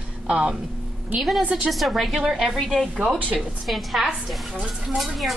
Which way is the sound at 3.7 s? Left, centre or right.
Centre.